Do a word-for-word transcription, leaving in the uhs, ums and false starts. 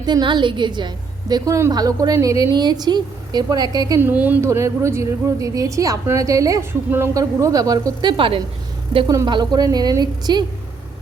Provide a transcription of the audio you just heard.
না লেগে যায়। দেখুন, আমি ভালো করে নেড়ে নিয়েছি। এরপর একে একে নুন, ধনের গুঁড়ো, জিরের গুঁড়ো দিয়ে দিয়েছি। আপনারা চাইলে শুকনো লঙ্কার গুঁড়ো ব্যবহার করতে পারেন। দেখুন, আমি ভালো করে নেড়ে নিচ্ছি।